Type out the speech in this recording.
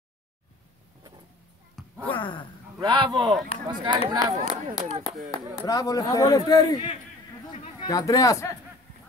Μπράβο! Πασχάλη, μπράβο! Μπράβο, Λευτέρη! Λευτέρη! Και Ανδρέας!